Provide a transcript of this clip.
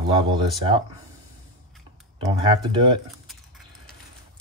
Level this out. Don't have to do it.